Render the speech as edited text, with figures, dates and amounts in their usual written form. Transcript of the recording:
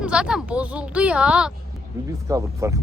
Zaten bozuldu ya. Bir biz kaldık fark.